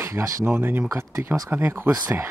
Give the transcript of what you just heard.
東の尾根に向かっていきますかね。ここですね。